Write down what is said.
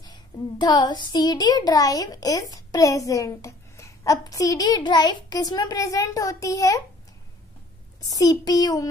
The CD drive is present. अब CD drive किस में प्रेजेंट होती है? CPU।